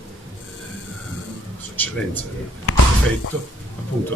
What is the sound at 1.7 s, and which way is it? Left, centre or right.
Speech, centre.